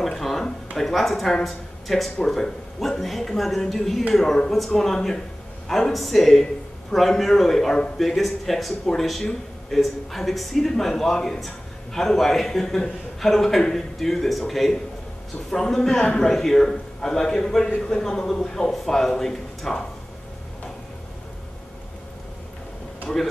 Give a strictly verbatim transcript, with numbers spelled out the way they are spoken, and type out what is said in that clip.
The con. Like lots of times tech support's like, what in the heck am I gonna do here? Or what's going on here? I would say primarily our biggest tech support issue is I've exceeded my logins. How do I, how do I redo this, okay? So from the map right here, I'd like everybody to click on the little help file link at the top. We're gonna